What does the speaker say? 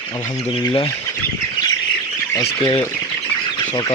আলহামদুলিল্লাহ, আজকে সকাল।